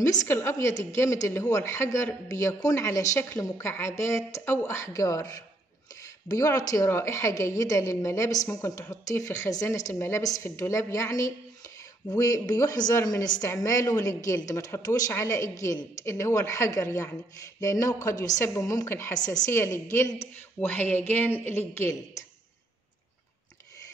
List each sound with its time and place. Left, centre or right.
0.0 s speech: left
0.3 s a woman's voice: left
3.2 s a woman's voice: left
9.9 s a woman's voice: left
18.4 s a woman's voice: left
19.1 s speech: left
19.5 s a woman's voice: left